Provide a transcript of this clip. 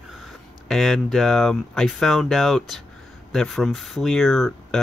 And I found out that from Fleer,